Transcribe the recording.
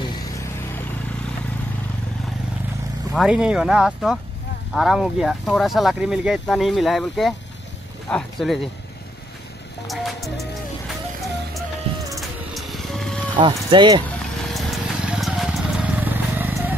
भारी नहीं हो ना आज तो, आराम हो गया, थोड़ा सा लकड़ी मिल गया, इतना नहीं मिला है बोल के। चलिए जी। जाइए।